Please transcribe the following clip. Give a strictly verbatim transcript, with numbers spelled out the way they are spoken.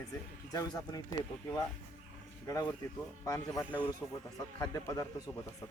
की ज्यावेळेस आपण इथे येतो किंवा गडावरती येतो, पाण्याच्या बाटल्या वगैरे सोबत असतात, खाद्यपदार्थ सोबत असतात.